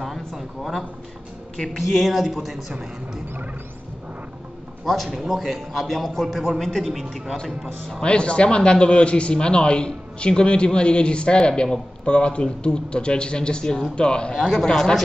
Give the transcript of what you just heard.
Stanza ancora, che è piena di potenziamenti. Qua ce n'è uno che abbiamo colpevolmente dimenticato in passato. Ma adesso stiamo andando velocissimi, ma noi 5 minuti prima di registrare abbiamo provato il tutto, cioè ci siamo già studiati tutto. Anche perché sennò.